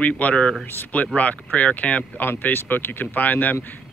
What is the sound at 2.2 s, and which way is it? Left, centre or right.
Speech, left.